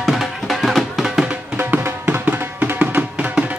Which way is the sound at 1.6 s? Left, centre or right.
Right.